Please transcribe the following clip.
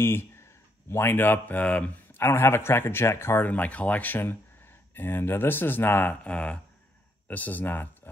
Wind up. I don't have a Cracker Jack card in my collection, and this is not.